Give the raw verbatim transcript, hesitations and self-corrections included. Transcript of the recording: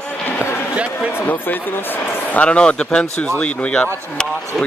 No faith in us? I don't know. It depends who's leading. We got we